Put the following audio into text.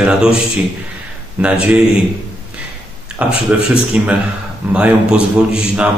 Radości, nadziei, a przede wszystkim mają pozwolić nam.